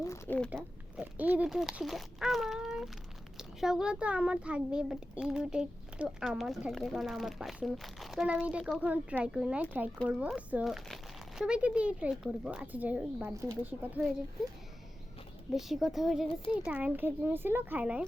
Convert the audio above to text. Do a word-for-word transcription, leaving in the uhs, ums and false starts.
এই দুটা। তো এই দুটো হচ্ছে গিয়ে আমার। সবগুলো তো আমার থাকবে, বাট এই দুটো একটু আমার থাকবে, কারণ আমার পার্সোনাল, কারণ আমি এটা কখনো ট্রাই করি নাই, ট্রাই করবো। সো সবাইকে দিয়ে ট্রাই করবো। আচ্ছা যাই হোক, বাদ দিয়ে বেশি কথা হয়ে যাচ্ছে, বেশি কথা হয়ে যেতেছে। এটা আয়ন খেতে নিয়েছিল, খায় নাই।